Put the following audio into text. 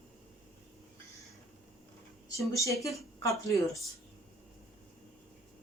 Şimdi bu şekil katlıyoruz.